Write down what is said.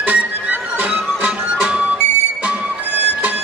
(no speech)